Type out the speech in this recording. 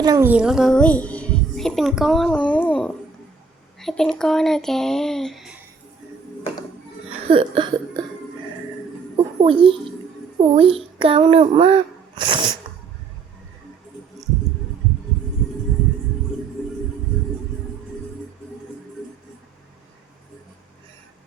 อย่างนี้เลย ให้เป็นก้อนเลย ให้เป็นก้อนนะแก โอ้โหย โอ้ยกาวหนึบมาก